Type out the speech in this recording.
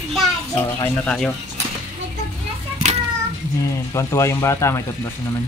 So, kain na tayo. May toothbrush ako. Ayan, tuwan-tuwa yung bata, may toothbrush na naman.